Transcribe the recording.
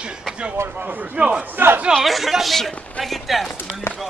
No, stop, no. You got me. I get that. And then you go.